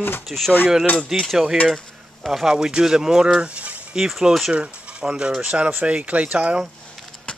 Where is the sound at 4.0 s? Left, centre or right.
Centre.